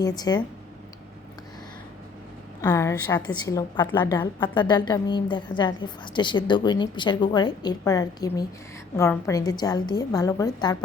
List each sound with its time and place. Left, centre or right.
0.0 s a woman's voice: centre
2.6 s a woman's voice: centre